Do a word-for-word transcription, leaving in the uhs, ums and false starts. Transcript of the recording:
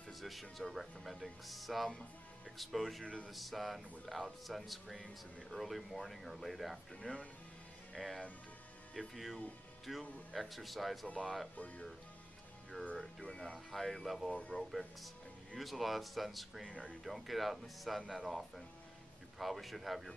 Physicians are recommending some exposure to the sun without sunscreens in the early morning or late afternoon. And if you do exercise a lot, or you're you're doing a high level aerobics and you use a lot of sunscreen, or you don't get out in the sun that often, you probably should have your